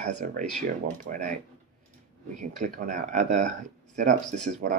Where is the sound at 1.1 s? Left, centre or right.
Right.